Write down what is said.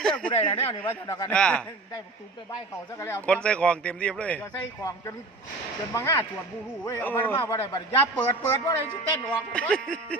กูได้นะแนวนี้ว่าจะดอกกัน ได้บักตูมไปใบเขาซะก็แล้ว คนใส่ของเต็มที่เลย จะใส่ของจนมาง่าจวดบูรูเว้ยเอาไปมาบ่ได้บัดอย่าเปิดเปิดบ่ได้สิเต้นออก.